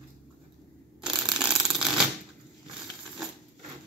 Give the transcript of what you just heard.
(no speech)